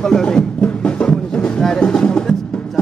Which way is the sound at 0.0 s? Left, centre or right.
Centre.